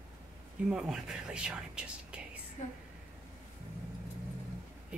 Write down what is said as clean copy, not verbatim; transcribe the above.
You might want to put a leash on him just in case. No.